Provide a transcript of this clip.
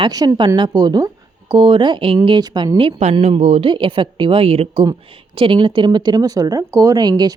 Action பண்ணால் போதும். கோரை எங்கேஜ் பண்ணி பண்ணும்போது எஃபெக்டிவாக இருக்கும். சரிங்களா? திரும்ப திரும்ப சொல்கிறேன், கோரை எங்கேஜ்.